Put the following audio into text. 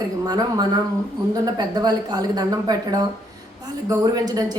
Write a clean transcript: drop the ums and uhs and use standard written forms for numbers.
మనం ముందున్న పెద్దవాళ్ళకి కాళ్ళకి దండం పెట్టడం, వాళ్ళకి గౌరవించడం.